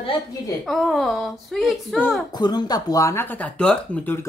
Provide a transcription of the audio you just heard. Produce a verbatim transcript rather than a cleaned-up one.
Hep yedi. Oo, su iç su. Bu kurumda bu ana kadar dört müdür.